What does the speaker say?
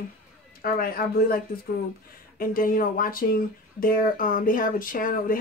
All right, I really like this group. And then, you know, watching their, they have a channel, they